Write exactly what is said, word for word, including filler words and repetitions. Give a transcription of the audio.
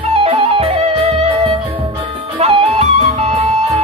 (no speech)